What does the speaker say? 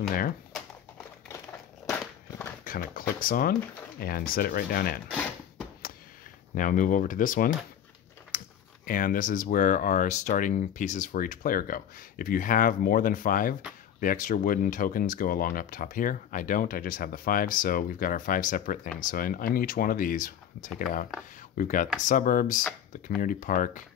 There. It kind of clicks on and set it right down in. Now we move over to this one, and this is where our starting pieces for each player go. If you have more than 5, the extra wooden tokens go along up top here. I don't, I just have the 5, so we've got our 5 separate things. So in each one of these, we'll take it out, we've got the suburbs, the community park,